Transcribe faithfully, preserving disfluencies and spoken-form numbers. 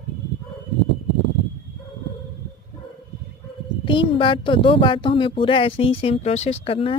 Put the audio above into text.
तीन बार तो दो बार तो हमें पूरा ऐसे ही सेम प्रोसेस करना है।